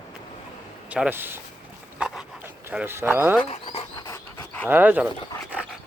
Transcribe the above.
잘했어. 잘했어. 아, 잘한다.